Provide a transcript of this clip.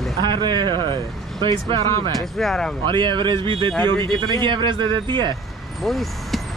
अरे तो इस पे आराम है, इस पे आराम है। और ये एवरेज भी देती होगी, कितने की एवरेज दे देती है? वो।